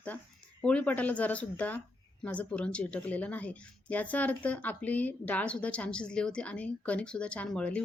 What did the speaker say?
पोळीपाटाला जरासुद्धा माझं पुरण चिटकलेलं नाही. याचा अर्थ आपली डाळसुद्धा छान शिजली होती आणि कणिकसुद्धा छान मळली.